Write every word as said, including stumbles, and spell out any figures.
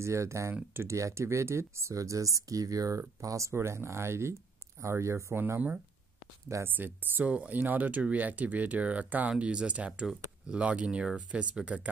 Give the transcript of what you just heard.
Easier than to deactivate it. So just give your password and I D or your phone number. That's it. So in order to reactivate your account, you just have to log in your Facebook account.